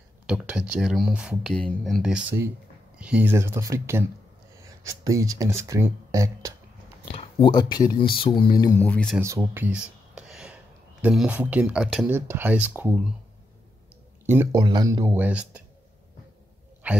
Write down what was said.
Dr. Jerry Mofokeng, and they say he is a South African stage and screen actor who appeared in so many movies and soapies. Then Mofokeng attended high school in Orlando West High.